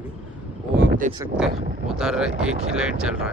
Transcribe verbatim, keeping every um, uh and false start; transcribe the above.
वो आप देख सकते हैं उधर एक ही लाइट जल रहा है।